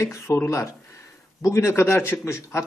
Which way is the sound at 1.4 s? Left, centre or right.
Left.